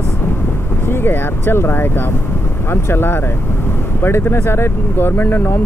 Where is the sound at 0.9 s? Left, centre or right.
Left.